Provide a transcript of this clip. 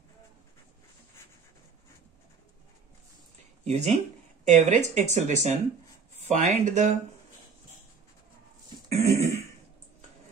Using average acceleration, find the